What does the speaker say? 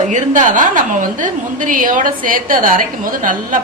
இருந்தாதான் நம்ம வந்து முந்திரியோட சேர்த்து அதை அரைக்கும் போது நல்லா